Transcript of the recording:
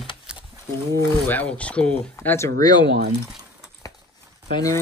Ooh, that looks cool. That's a real one.